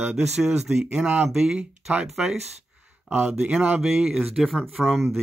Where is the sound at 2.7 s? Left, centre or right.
Right.